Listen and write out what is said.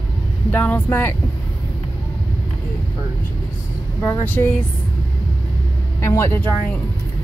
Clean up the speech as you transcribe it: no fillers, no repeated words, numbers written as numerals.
Donald's Mac? Yeah, burger cheese. Burger cheese. And what to drink?